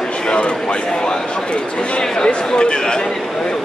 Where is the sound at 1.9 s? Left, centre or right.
Left.